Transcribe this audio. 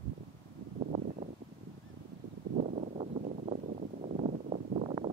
(no speech)